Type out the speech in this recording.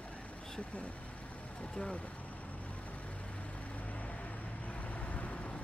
石牌在第二个。